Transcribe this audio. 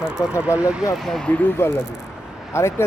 কথা ভালো লাগবে, আপনার ভিডিও ভালো লাগবে। আরেকটা।